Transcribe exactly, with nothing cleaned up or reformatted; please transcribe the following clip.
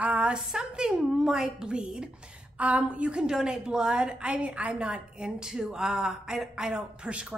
Uh, something might bleed. Um, you can donate blood. I mean, I'm not into, uh, I, I don't prescribe.